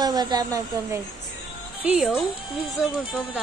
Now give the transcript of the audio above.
Video?